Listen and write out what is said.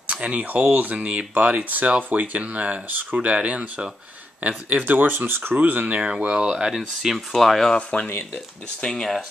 Any holes in the body itself where you can screw that in. So, and if there were some screws in there, well, I didn't see them fly off when this thing